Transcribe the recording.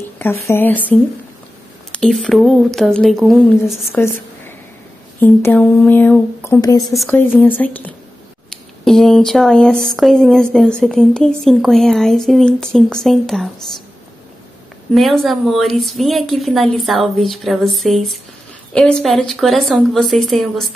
Café, assim. E frutas, legumes, essas coisas. Então, eu comprei essas coisinhas aqui. Gente, ó, e essas coisinhas deu R$ 75,25. Meus amores, vim aqui finalizar o vídeo pra vocês. Eu espero de coração que vocês tenham gostado.